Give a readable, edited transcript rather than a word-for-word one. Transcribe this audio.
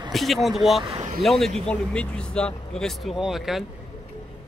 Pire endroit. Là, on est devant le Medusa, le restaurant à Cannes.